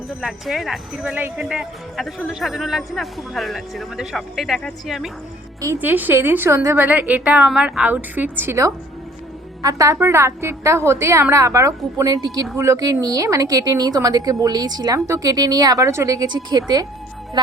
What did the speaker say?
সুন্দর লাগছে রাত্রির বেলা, এখানটা এত সুন্দর সাজানো লাগছে না, খুব ভালো লাগছে। তোমাদের সবটাই দেখাচ্ছি আমি। এই যে সেদিন সন্ধেবেলার এটা আমার আউটফিট ছিল। আর তারপর রাত্রিটা হতেই আমরা আবারও কুপনের টিকিটগুলোকে নিয়ে, মানে কেটে নিয়ে, তোমাদেরকে বলেইছিলাম তো, কেটে নিয়ে আবারও চলে গেছি খেতে।